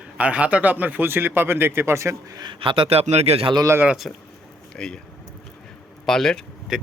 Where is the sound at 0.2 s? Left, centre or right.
Right.